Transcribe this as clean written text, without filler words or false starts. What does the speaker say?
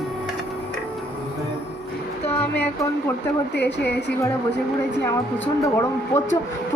তো আমি এখন পড়তে পড়তে এসে এসি ঘরে বসে পড়েছি। আমার প্রচণ্ড গরম, প্রচুর।